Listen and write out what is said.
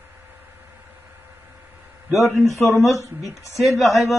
Dördüncü sorumuz, bitkisel ve hayvan